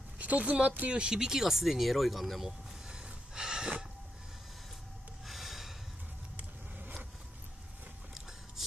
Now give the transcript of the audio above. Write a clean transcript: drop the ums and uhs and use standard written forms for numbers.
人妻っていう響きがすでにエロいからね、もう。